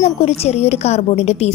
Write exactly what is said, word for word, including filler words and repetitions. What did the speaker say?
നമുക്കൊരു ചെറിയൊരു കാർഡ്ബോർഡിന്റെ പീസ്.